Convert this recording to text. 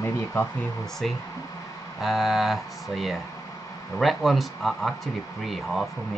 Maybe a coffee, we'll see. So yeah, the red ones are actually pretty hard for me.